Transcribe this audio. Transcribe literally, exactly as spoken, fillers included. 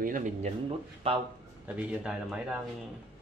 Ý là mình nhấn nút pause, tại vì hiện tại là máy đang.